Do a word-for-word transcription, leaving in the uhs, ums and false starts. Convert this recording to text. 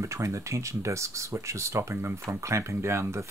Between the tension discs, which is stopping them from clamping down the